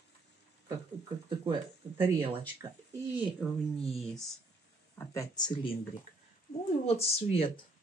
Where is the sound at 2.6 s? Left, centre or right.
Centre.